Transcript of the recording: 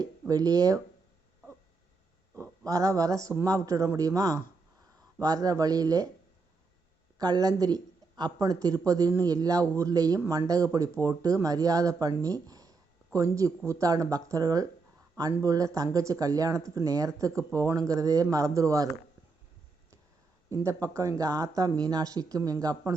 வெளியே வர வர சும்மா விட்டுட முடியுமா? வர்ற வழியில் கள்ளந்திரி அப்பன் திருப்பதின்னு எல்லா ஊர்லேயும் மண்டகப்படி போட்டு மரியாதை பண்ணி கொஞ்சி கூத்தாடின பக்தர்கள் அன்புள்ள தங்கச்சி கல்யாணத்துக்கு நேரத்துக்கு போகணுங்கிறதே மறந்துடுவார். இந்த பக்கம் எங்கள் ஆத்தா மீனாட்சிக்கும் எங்கள் அப்பன்.